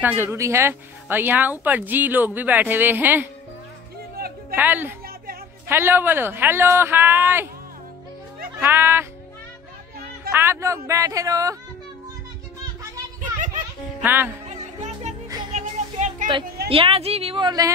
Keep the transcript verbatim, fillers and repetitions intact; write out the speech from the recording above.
जरूरी है। और यहाँ ऊपर जी लोग भी बैठे हुए हैं। हेल हेलो बोलो, हेलो, हाय हाय, आप लोग बैठे रहो। हाँ, तो यहाँ जी भी बोल रहे हैं।